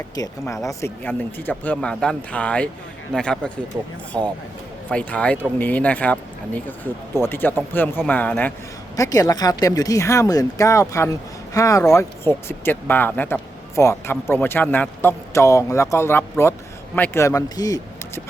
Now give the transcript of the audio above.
กเกจเข้ามาแล้วสิ่งอีกอันหนึ่งที่จะเพิ่มมาด้านท้ายนะครับ ก็คือตัวขอบไฟท้ายตรงนี้นะครับ อันนี้ก็คือตัวที่จะต้องเพิ่มเข้ามานะ แพ็กเกจราคาเต็มอยู่ที่ 59,567 บาทนะ แต่ Ford ทำโปรโมชั่นนะ ต้องจองแล้วก็รับรถไม่เกินวันที่